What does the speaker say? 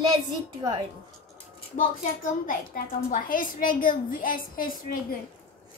Lexitron. Box yang keempat kita akan buat Haze Dragon vs Haze Dragon.